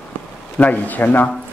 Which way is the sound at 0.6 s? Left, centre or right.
Left.